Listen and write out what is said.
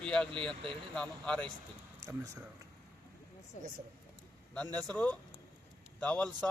ಆಗಲಿ ಅಂತ ಹೇಳಿ ನಾನು ಹಾರೈಸ್ತೀನಿ. ತಮ್ಮ ಹೆಸರು? ನನ್ನ ಹೆಸರು ದಾವಲ್.